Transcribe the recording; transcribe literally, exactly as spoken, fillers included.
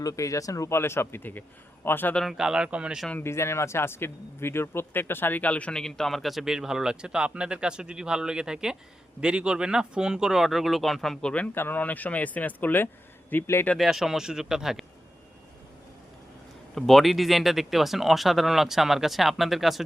পেয়ে যাচ্ছেন রূপালের শপটি থেকে। অসাধারণ কালার কম্বিনেশন এবং ডিজাইনের মাঝে আজকের ভিডিওর প্রত্যেকটা শাড়ি কালেকশনে কিন্তু আমার কাছে বেশ ভালো লাগছে। তো আপনাদের কাছে যদি ভালো লেগে থাকে, দেরি করবেন না, ফোন করে অর্ডারগুলো কনফার্ম করবেন, কারণ অনেক সময় S M S করলে রিপ্লাইটা দেওয়ার সময় সুযোগটা থাকে। তো বডি ডিজাইনটা দেখতে পাচ্ছেন, অসাধারণ লাগছে আমার কাছে। আপনাদের কাছে।